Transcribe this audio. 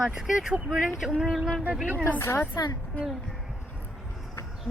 Türkiye'de çok böyle hiç umurlarında değil. Burada zaten. Evet.